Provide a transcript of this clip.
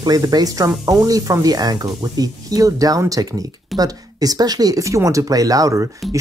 Play the bass drum only from the ankle with the heel down technique. But especially if you want to play louder, you